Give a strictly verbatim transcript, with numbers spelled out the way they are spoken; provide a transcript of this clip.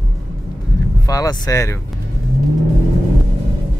Fala sério.